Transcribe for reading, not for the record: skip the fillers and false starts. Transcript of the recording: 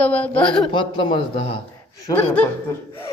Ama bu patlamaz daha. Şöyle yapak, dur.